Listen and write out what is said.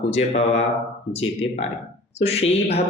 খুঁজে পাওয়া যেতে পারে। তো সেইভাবে।